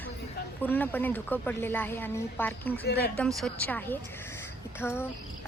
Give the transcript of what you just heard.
पूर्णपणे धुकं पडलेलं आहे आणि पार्किंगसुद्धा एकदम स्वच्छ आहे इथं.